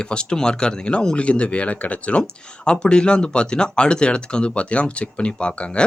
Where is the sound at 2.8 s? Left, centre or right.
Centre.